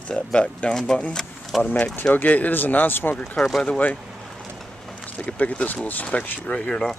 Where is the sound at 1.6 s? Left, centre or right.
Left.